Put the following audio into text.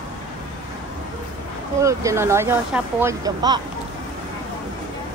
Ôi, cho nó nói cho sa po cho ba.